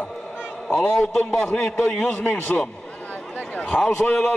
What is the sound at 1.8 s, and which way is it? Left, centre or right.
Speech, left.